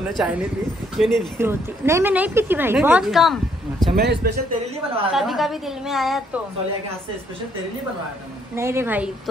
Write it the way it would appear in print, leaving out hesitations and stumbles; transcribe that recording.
चाय नहीं पी? क्यों नहीं पी? नहीं, मैं नहीं पीती भाई, बहुत कम। अच्छा, मैं स्पेशल तेरे लिए बनवाया था। कभी कभी दिल में आया तो। सोलिया के हाथ से स्पेशल तेरे लिए बनवाया था मैंने। नहीं रे भाई। तो।